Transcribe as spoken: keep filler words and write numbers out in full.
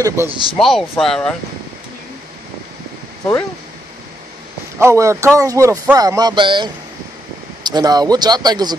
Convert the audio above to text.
It, but it's a small fry, right? For real? Oh, well, it comes with a fry, my bad. And uh, which I think is a